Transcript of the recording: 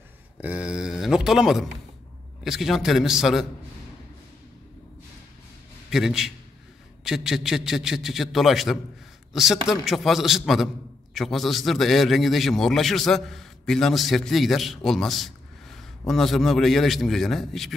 Noktalamadım. Eski jant telimiz sarı pirinç. Çıt çıt çıt çıt çıt çıt çıt dolaştım. Isıttım. Çok fazla ısıtmadım. Çok fazla ısıtır da eğer rengi değişir, morlaşırsa villanın sertliği gider. Olmaz. Ondan sonra bunları böyle yerleştirdim güzelce. Hiçbir